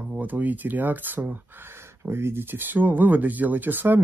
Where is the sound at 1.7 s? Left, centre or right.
Right.